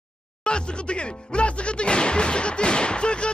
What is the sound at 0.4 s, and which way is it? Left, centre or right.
Music, left.